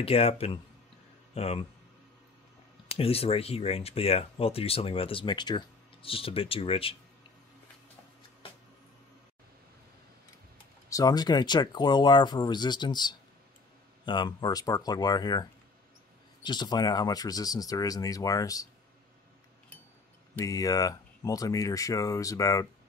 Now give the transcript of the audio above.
Gap and at least the right heat range. But yeah, we'll have to do something about this mixture. It's just a bit too rich. So I'm just going to check coil wire for resistance, or a spark plug wire here, just to find out how much resistance there is in these wires. The multimeter shows about